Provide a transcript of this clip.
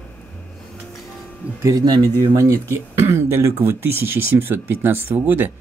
Перед нами две монетки далекого 1715 года.